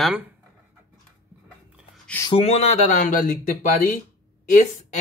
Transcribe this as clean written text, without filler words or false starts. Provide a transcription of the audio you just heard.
সুমনা দ্বারা আমরা লিখতে পারি এস।